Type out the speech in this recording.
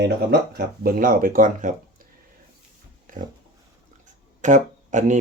เนาะครับเนาะครับเบิ่งเล่าไปก่อนครับ ครับ ครับอันนี้